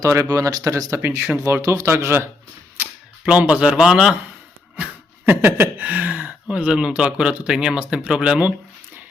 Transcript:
Były na 450 V, także plomba zerwana. Ze mną to akurat tutaj nie ma z tym problemu.